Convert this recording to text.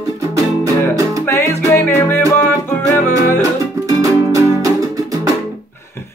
Yeah. May his great name live on forever.